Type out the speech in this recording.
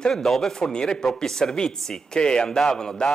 Dove fornire i propri servizi che andavano da